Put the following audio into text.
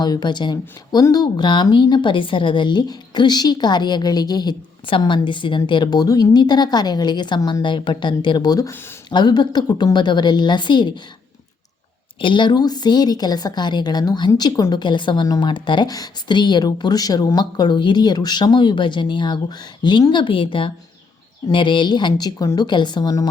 ವಿಭಜನೆ. ಒಂದು ಗ್ರಾಮೀಣ ಪರಿಸರದಲ್ಲಿ ಕೃಷಿ ಕಾರ್ಯಗಳಿಗೆ ಸಂಬಂಧಿಸಿದಂತೆ ಇರ್ಬೋದು, ಇನ್ನಿತರ ಕಾರ್ಯಗಳಿಗೆ ಸಂಬಂಧಪಟ್ಟಂತೆ ಇರ್ಬೋದು, ಅವಿಭಕ್ತ ಕುಟುಂಬದವರೆಲ್ಲ ಸೇರಿ, ಎಲ್ಲರೂ ಸೇರಿ ಕೆಲಸ ಕಾರ್ಯಗಳನ್ನು ಹಂಚಿಕೊಂಡು ಕೆಲಸವನ್ನು ಮಾಡ್ತಾರೆ. ಸ್ತ್ರೀಯರು, ಪುರುಷರು, ಮಕ್ಕಳು, ಹಿರಿಯರು ಶ್ರಮ ವಿಭಜನೆ ಹಾಗೂ ಲಿಂಗಭೇದ ನೆರೆಯಲ್ಲಿ ಹಂಚಿಕೊಂಡು ಕೆಲಸವನ್ನು.